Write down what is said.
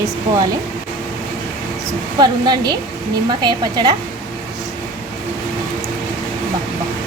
వేసుకోవాలి. సూపర్ ఉందండి నిమ్మకాయ పచ్చడి.